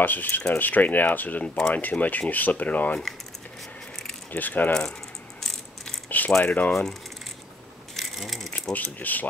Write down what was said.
Just kind of straighten it out so it doesn't bind too much when you're slipping it on. Just kind of slide it on. Oh, it's supposed to just slide.